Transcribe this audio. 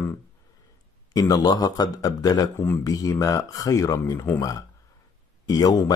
إن الله قد أبدلكم بهما خيرا منهما يوم.